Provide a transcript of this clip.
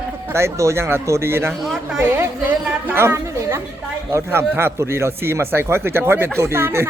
ได้ตัวยังล่ะตัวดีนะ เอ้า เราถามท่าตัวดีเราซีมาใส่ค่อยคือจะค่อยเป็นตัวดีเด้